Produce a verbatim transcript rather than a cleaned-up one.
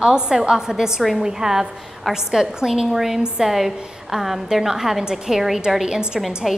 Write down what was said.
Also off of this room we have our scope cleaning room, so um, they're not having to carry dirty instrumentation.